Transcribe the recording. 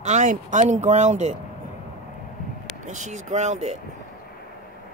I'm ungrounded. And she's grounded.